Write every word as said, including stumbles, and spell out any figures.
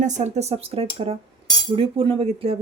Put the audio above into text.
असाल तर सबस्क्राईब करा. व्हिडिओ पूर्ण बघितल्या.